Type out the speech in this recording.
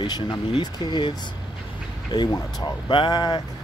I mean, these kids, they want to talk back.